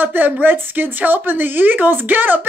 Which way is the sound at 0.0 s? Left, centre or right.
Right.